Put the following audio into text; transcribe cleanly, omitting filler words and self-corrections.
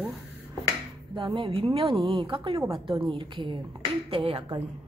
그 다음에 윗면이 깎으려고 봤더니 이렇게 낄 때 약간